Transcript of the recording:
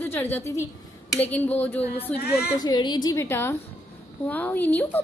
तो चढ़ जाती थी, लेकिन वो जो स्विच बोर्ड को छेड़ी। जी बेटा, वाह ये न्यू।